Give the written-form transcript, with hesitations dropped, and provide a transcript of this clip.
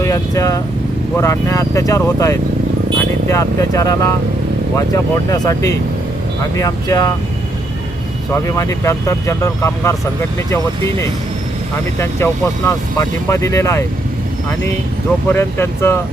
यांच्यावर अन्याय अत्याचार होत आहेत आणि त्या अत्याचाराला वाचा फोडण्यासाठी आम्ही आमच्या स्वाभिमानी पॅन्थर जनरल कामगार संघटनेच्या वतीने आम्ही त्यांच्या उपोषणास पाठिंबा दिलेला आहे आणि जोपर्यंत त्यांचं